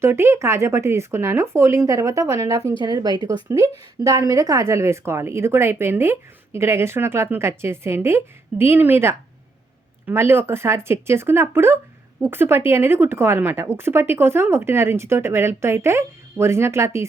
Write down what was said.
తోటి కాజా పట్టి తీసుకున్నాను. ఫోల్డింగ్ తర్వాత 1.5 ఇంచ్ అనేది బయటకు వస్తుంది. దాని మీద కాజాలు వేసుకోవాలి. ఇది కూడా అయిపోయింది. ఇక్కడ ఎగస్ట్రా క్లాత్ని కట్ చేసేయండి. దీని మీద మళ్ళీ ఒకసారి చెక్ చేసుకుని అప్పుడు ఉక్సు పట్టి అనేది కుట్టుకోవాలన్నమాట. ఉక్సు పట్టి కోసం 1.5 ఇంచుతో వెడల్పుతో అయితే ఒరిజినల్ క్లాత్.